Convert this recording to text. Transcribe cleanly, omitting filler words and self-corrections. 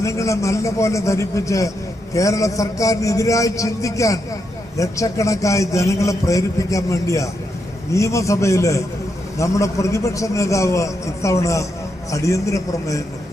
ജനങ്ങളെ നല്ലപോലെ ധരിപ്പിച്ച് കേരള സർക്കാരിനെതിരായി ചിന്തിക്കാൻ ലക്ഷക്കണക്കായി ജനങ്ങളെ പ്രേരിപ്പിക്കാൻ വേണ്ടിയാ നിയമസഭയില് നമ്മുടെ പ്രതിപക്ഷ നേതാവ് ഇത്തവണ അടിയന്തര പ്രമേയം.